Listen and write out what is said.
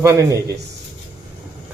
Depan ini guys.